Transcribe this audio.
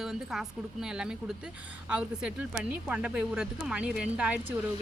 வந்து காசு கொடுக்கணும், எல்லாமே கொடுத்து அவருக்கு செட்டில் பண்ணி கொண்டு போய் விட்றதுக்கு மணி 2 ஆயிடுச்சு. ஒரு.